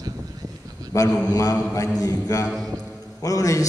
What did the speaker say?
Balumwa, banyiiga. Waliwo.